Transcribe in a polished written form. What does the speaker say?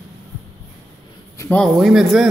כלומר, רואים את זה?